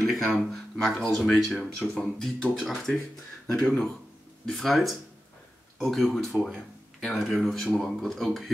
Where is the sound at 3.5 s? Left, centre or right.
Centre.